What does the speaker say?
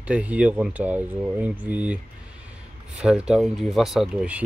Der hier runter, also irgendwie fällt da irgendwie Wasser durch.